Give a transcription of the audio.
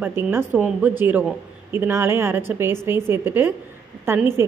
பார்த்திங்கன்னா சோம்பு, ஜீரகம் இது நாளையும் அரைச்ச பேஸ்ட்டையும் சேர்த்துட்டு தண்ணி.